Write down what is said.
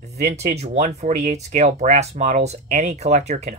Vintage 1/48 scale brass models any collector can